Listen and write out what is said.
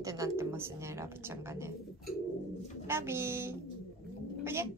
ってなってますね、ラブちゃんがね。ラビー、おいで。